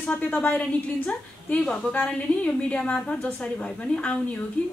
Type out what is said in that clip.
सत्यता बाहिर निक्लिन्छ। त्यही भएको कारणले नै यो मिडिया मार्फत जसरी भए पनि आउने हो कि।